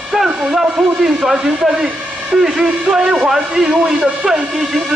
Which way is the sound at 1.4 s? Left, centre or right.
Centre.